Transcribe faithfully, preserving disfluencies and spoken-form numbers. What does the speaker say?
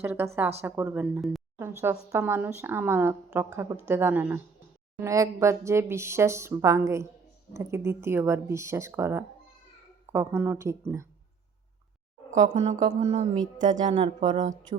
কাছে আশা করবেন না, কারণ সস্তা মানুষ আমানত রক্ষা করতে জানে না। একবার যে বিশ্বাস ভাঙে তাকে দ্বিতীয়বার বিশ্বাস করা কখনো ঠিক না। কখনো কখনো মিথ্যা জানার পরও চুপ।